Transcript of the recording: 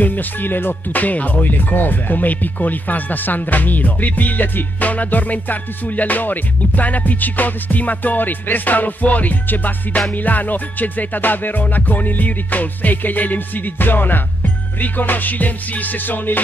Il mio stile lo tutelo, a voi le cover, come i piccoli fans da Sandra Milo. Ripigliati, non addormentarti sugli allori. Buttane appiccicose, stimatori restano fuori. C'è Bassi da Milano, c'è Z da Verona con i Lyricals, a.k.a. l'MC di zona. Riconosci gli MC se sono i